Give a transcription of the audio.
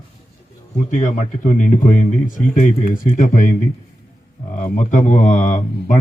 పూర్తిగా మట్టితో నిండిపోయింది, సిల్టప్ అయింది. మొత్తం.